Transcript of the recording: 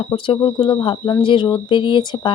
কাপড় চোপড়গুলো ভাবলাম যে রোদ বেরিয়েছে।